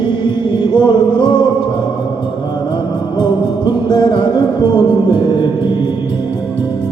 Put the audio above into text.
시골서 자라난 놈 군대 나는 번데기.